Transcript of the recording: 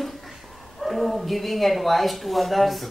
To giving advice to others.